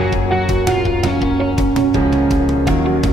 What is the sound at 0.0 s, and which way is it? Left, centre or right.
Music, centre.